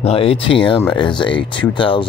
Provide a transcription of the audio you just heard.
Now, ATM is a 2000.